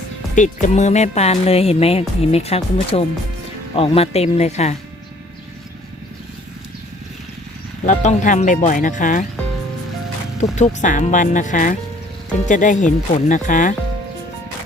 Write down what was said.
ติดกับมือแม่ปานเลยเห็นไหมเห็นไหมคะคุณผู้ชม ออกมาเต็มเลยค่ะ เราต้องทำบ่อยๆนะคะ ทุกๆ3 วันนะคะ ถึงจะได้เห็นผลนะคะ